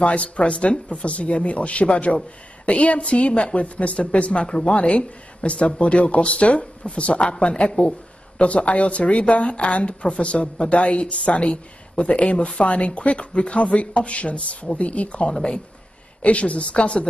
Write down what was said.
Vice President, Professor Yemi Osinbajo. The EMT met with Mr. Bismarck Rewane, Mr. Bode Augusto, Professor Akpan Ekpo, Dr. Ayo Teriba, and Professor Badai Sani, with the aim of finding quick recovery options for the economy. Issues discussed at the